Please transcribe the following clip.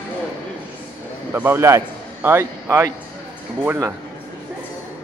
Добавлять. Ай, ай, больно.